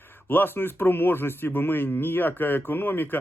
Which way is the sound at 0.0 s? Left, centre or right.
Left.